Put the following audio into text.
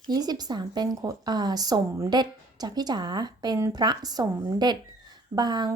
23เป็นสมเด็จจ้ะพี่จ๋าเป็นพระสมเด็จบาง